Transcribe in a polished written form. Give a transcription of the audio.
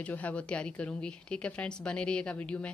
जो है वो तैयारी करूँगी। ठीक है फ्रेंड्स, बने रहिएगा वीडियो में।